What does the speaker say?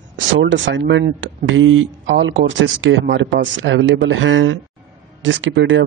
Solved assignment भी all courses के हमारे पास अवेलेबल हैं, जिसकी PDF।